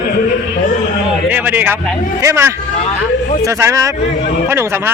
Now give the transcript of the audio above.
เทพสวัสดีครับ เทพมา สดใสมาครับพ่อหนุ่มสัมภาษณ์